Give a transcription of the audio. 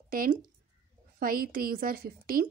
10, 5 3 are 15.